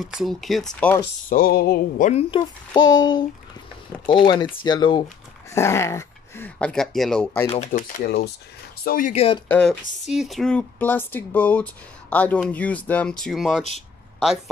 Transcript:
Toolkitz are so wonderful. Oh, and it's yellow. I've got yellow. I love those yellows. So you get a see-through plastic boat. I don't use them too much.